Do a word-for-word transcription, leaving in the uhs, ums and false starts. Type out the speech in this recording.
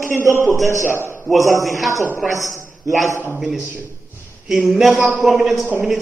Kingdom potential was at the heart of Christ's life and ministry. He never prominent community.